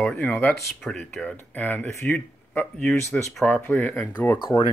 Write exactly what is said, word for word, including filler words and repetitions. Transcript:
You know, that's pretty good. And if you use this properly and go according